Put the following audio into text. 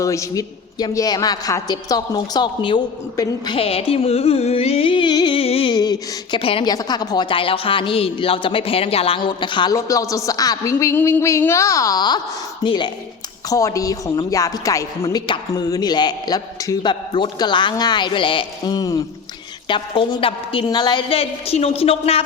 ยชีวิตย่ำแย่มากค่ะ เจ็บซอกนงซอกนิ้ว เป็นแผลที่มือ แค่แพ้น้ำยาซักผ้าก็พอใจแล้วค่ะ นี่เราจะไม่แพ้น้ำยาล้างรถนะคะรถเราจะสะอาดวิ้งวิ้งวิ้งวิ้งแล้วเหรอนี่แหละ ข้อดีของน้ำยาพี่ไก่คือมันไม่กัดมือนี่แหละ แล้วถือแบบรถก็ล้างง่ายด้วยแหละ ดับกงดับกลิ่นอะไรได้ขี้นงขี้นกหน้า